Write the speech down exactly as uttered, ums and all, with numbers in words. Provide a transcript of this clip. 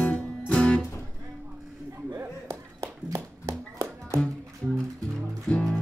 Thank you.